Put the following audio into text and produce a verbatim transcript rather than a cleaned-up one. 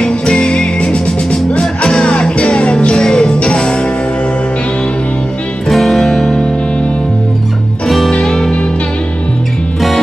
But I can't trace time.